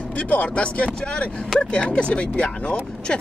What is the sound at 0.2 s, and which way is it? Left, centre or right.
Speech, left.